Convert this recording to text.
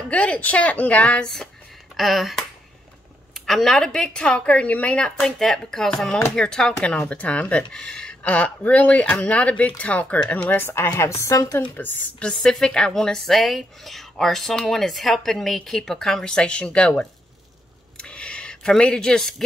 Good at chatting, guys. I'm not a big talker, and you may not think that because I'm on here talking all the time, but really, I'm not a big talker unless I have something specific I want to say or someone is helping me keep a conversation going. For me to just